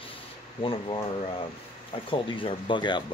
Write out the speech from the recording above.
One of our, I call these our bug out.